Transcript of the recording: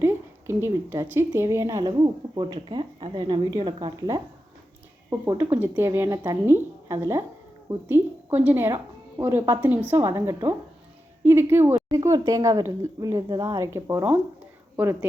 கிண்டி விட்டாச்சு. தேவையான அளவு உப்பு போட்டிருக்கேன். அதை நான் வீடியோவில் காட்டல. உப்பு போட்டு கொஞ்சம் தேவையான தண்ணி அதில் ஊற்றி கொஞ்சம் நேரம் ஒரு 10 நிமிஷம் வதங்கட்டும். இதுக்கு ஒரு தேங்காய் விழுது தான் அரைக்க போகிறோம். ஒரு.